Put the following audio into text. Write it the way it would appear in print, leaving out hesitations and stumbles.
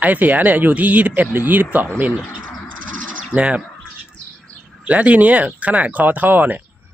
ไอเสียเนี่ยอยู่ที่21หรือ22มิล นะครับ และทีนี้ขนาดคอท่อเนี่ย